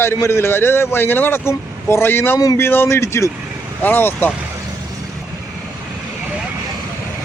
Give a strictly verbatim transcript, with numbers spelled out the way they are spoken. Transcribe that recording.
കാര്യം വരുന്നില്ല. കാര്യം എങ്ങനെ നടക്കും? പുറകിന്ന മുമ്പിൽ നിന്ന് ഇടിച്ചിടും. അതാണ് അവസ്ഥ.